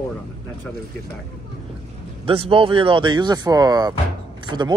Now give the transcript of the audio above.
On it. That's how they would get back. This boat, you know, they use it for the.